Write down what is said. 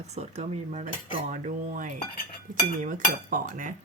สดก็มีมะละกอด้วย ที่จริงมีมะเขือเปราะนะ